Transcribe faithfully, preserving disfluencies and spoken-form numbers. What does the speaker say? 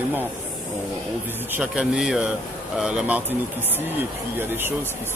On, on visite chaque année euh, la Martinique ici, et puis il y a des choses qui